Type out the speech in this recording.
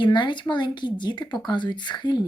І навіть маленькі діти показують схильність.